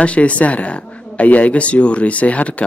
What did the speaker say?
Walaashay Sahra ayaa iga sii horreysay hadhka.